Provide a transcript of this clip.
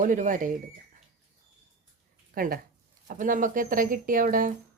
ഒരു വരയിടുക. കണ്ട? അപ്പം നമുക്ക് എത്ര കിട്ടി അവിടെ?